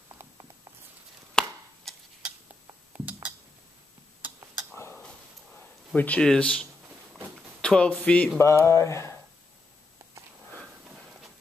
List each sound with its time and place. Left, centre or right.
1.4 s chopping: centre
1.9 s a sound: centre
3.1 s music: centre
5.0 s a sound: centre
5.9 s speech: centre
8.4 s mantra: left